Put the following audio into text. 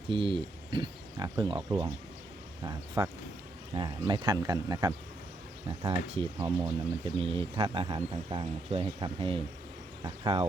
ที่ เพิ่งออกรวง ฟัก ไม่ทันกันนะครับ ถ้าฉีดฮอร์โมนมันจะมีธาตุอาหารต่างๆ ช่วยให้ทำให้ ข้าว